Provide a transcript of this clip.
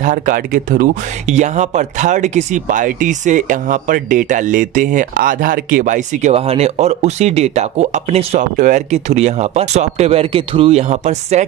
आधार card के through यहाँ पर थर्ड किसी पार्टी से यहाँ पर डेटा लेते हैं आधार KYC के बहाने, और उसी डेटा को अपने सॉफ्टवेयर के थ्रू यहाँ पर सेट।